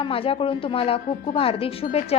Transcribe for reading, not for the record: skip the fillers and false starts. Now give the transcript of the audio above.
माझ्याकडून तुम्हाला खूप खूप हार्दिक शुभेच्छा.